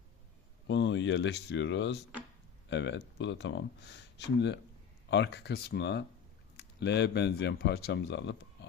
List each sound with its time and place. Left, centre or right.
0.7 s speech: left